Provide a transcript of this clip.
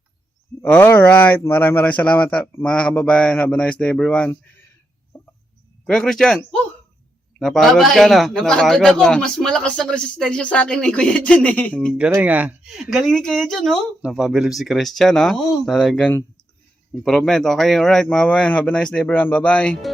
Alright, maraming maraming salamat mga kababayan. Have a nice day, everyone. Kuya Christian, napagod Bye-bye. ka na. Napagod ako. Na. Mas malakas ang resistensya sa akin ni Kuya John eh. Ang galing ah. Galing ni Kuya John, no? Napabilib si Christian ah. Oo. Talagang improvement. Okay, alright mga kababayan. Have a nice day, everyone. Bye-bye.